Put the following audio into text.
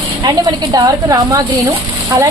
And మనకి dark Rama green. అలానే.